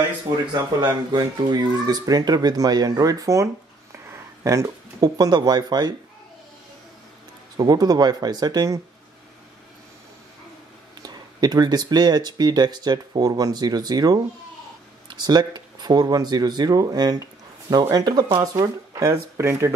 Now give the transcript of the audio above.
For example, I'm going to use this printer with my Android phone and open the Wi-Fi. So go to the Wi-Fi setting. It will display HP DeskJet 4100. Select 4100 and now enter the password as printed